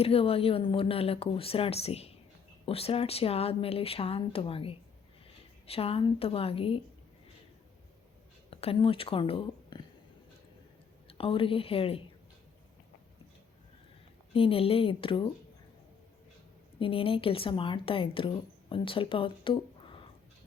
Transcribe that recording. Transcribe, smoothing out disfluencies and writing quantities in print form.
ದೀರ್ಘವಾಗಿ ಒಂದು ಮೂರ್ನಾಲ್ಕು ಉಸಿರಾಡಿಸಿ. ಉಸಿರಾಡಿಸಿ ಆದಮೇಲೆ ಶಾಂತವಾಗಿ ಶಾಂತವಾಗಿ ಕಣ್ಮುಚ್ಕೊಂಡು ಅವರಿಗೆ ಹೇಳಿ, ನೀನೆಲ್ಲೇ ಇದ್ದರೂ, ನೀನೇನೇ ಕೆಲಸ ಮಾಡ್ತಾಯಿದ್ದರೂ ಒಂದು ಸ್ವಲ್ಪ ಹೊತ್ತು.